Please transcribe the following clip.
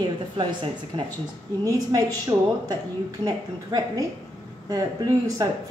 Here are the FlowSensor connections. You need to make sure that you connect them correctly. The blue